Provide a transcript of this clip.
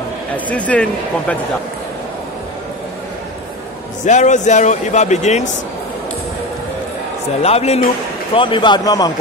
A seasoned competitor. 0-0, Eva begins. It's a lovely look from Eva Adomah.